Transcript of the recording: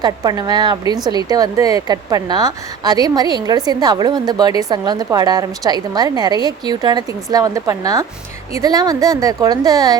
Cut பண்ணுவேன் அப்படின்னு சொல்லிட்டு வந்து கட் பண்ணா. அதே மாதிரி எங்களோட சேர்ந்து அவளும் வந்து பர்த்டே சாங்லாம் வந்து பாட ஆரம்பிச்சிட்டா. இது மாதிரி நிறைய க்யூட்டான திங்ஸ்லாம் வந்து பண்ணா. இதெல்லாம் வந்து அந்த குழந்தை.